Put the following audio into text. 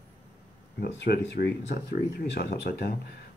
We've got 33, is that 3, 3? Sorry, it's upside down.